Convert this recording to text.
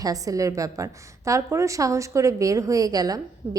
হ্যাসেলের ব্যাপার। তারপরেও সাহস করে বের হয়ে গেলাম।